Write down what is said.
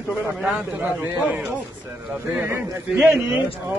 Tanto davvero, davvero. Vieni?